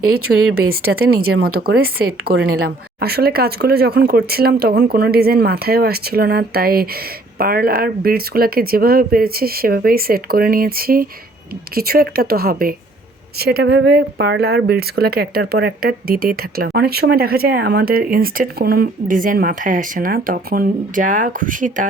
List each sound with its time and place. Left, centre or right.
0.7 s speech: right
1.1 s speech: right
1.5 s speech: right